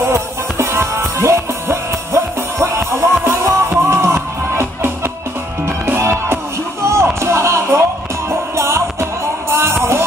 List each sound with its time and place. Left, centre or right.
0.0 s music: right